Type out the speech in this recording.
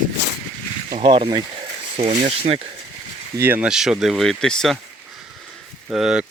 Гарний соняшник, є на що дивитися.